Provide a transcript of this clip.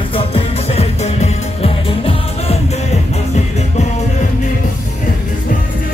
Dat weet ik zeker niet. Krijg de namen mee, maar zie de bodem niet.